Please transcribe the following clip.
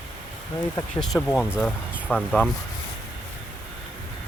No i tak się jeszcze błądzę, szwendam.